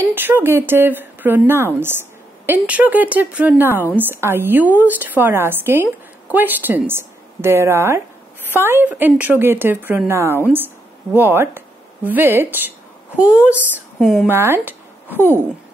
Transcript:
Interrogative pronouns. Interrogative pronouns are used for asking questions. There are 5 interrogative pronouns: what, which, whose, whom and who.